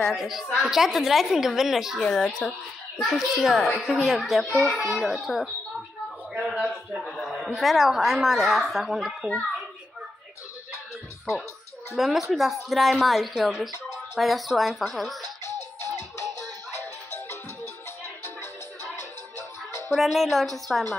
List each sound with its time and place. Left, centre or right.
0.0 s a woman's voice: centre
6.3 s a man's voice: centre
6.7 s a woman's voice: centre
11.9 s a woman's voice: centre
18.0 s marimba: left
19.3 s music: left
19.9 s a woman's voice: centre